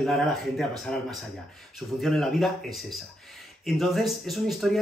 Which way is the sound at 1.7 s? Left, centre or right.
Centre.